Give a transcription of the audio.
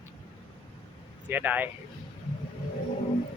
เสียดาย